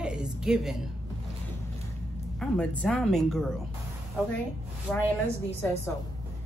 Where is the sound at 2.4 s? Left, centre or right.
Centre.